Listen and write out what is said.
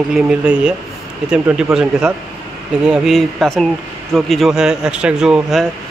के लिए मिल रही है लिथियम 20% के साथ। लेकिन अभी पैशन प्रो की जो है एक्सट्रैक्ट जो है।